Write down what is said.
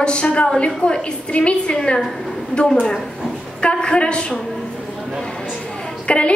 Он шагал легко и стремительно, думая, как хорошо.